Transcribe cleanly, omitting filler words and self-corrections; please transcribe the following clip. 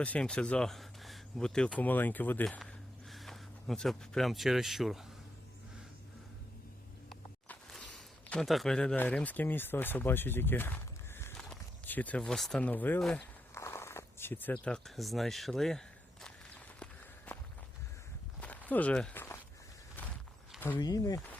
70 за бутилку маленької води. Ну, це прям чересчур. Ну, так виглядає римське місто, ось я бачу тільки, чи це восстановили, чи це так знайшли. Тоже руїни.